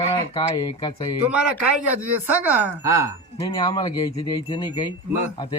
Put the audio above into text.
काय आहे कसं आहे? तुम्हाला काय घ्यायचं ते सांगा. हा. नाही नाही, आम्हाला घ्यायचं द्यायचं नाही काही. मग? आता.